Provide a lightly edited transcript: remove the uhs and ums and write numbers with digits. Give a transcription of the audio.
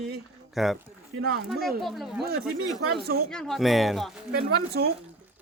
ครับ พี่น้อง มื้อที่มีความสุข แม่น เป็นวันศุกร์